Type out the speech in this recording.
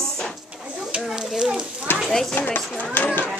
Raising my snowman.